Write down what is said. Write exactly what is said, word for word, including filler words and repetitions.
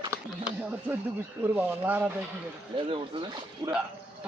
আমার চোদ্দ গোষ্ঠী ওর বাবা লারা দেয় কি করে। লেজে উঠছে যে, উড়া।